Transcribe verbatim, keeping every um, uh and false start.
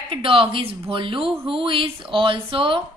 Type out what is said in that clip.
Dog is Bholu, who is also.